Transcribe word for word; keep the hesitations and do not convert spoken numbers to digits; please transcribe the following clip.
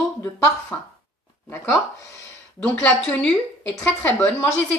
De parfum. D'accord? Donc la tenue est très très bonne. Moi, je les ai